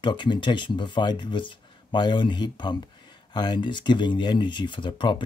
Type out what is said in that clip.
documentation provided with my own heat pump, and it's giving the energy for the property.